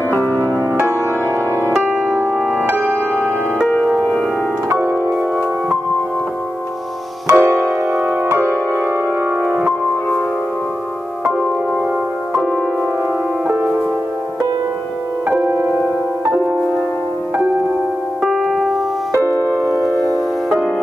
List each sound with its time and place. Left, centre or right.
0.1 s music: left
2.3 s music: centre
4.7 s music: right
7.3 s music: right
9.4 s music: centre
11.2 s music: centre
13.5 s music: right
18.2 s music: centre
19.2 s music: right